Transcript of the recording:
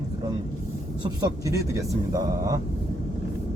그런 숲속 길이 되겠습니다.